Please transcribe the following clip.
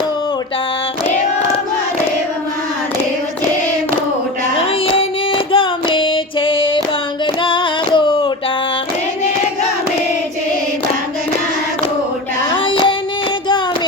મોટા. દેવો મહાદેવ મહાદેવ છે મોટા. એને ગમે છે ભાંગના ગોટા. એને ગમે છે ભાંગના ગોટા. એને ગમે.